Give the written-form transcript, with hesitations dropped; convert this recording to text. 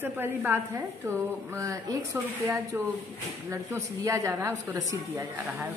सबसे पहली बात है तो 100 रुपया जो लड़कियों से लिया जा रहा है उसको रसीद दिया जा रहा है।